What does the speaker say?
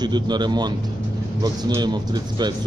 Йдуть на ремонт, вакцинуємо в 35.